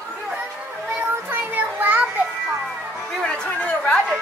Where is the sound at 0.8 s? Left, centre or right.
Right.